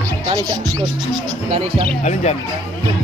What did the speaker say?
Kano siya? Kano siya? Alin dyan?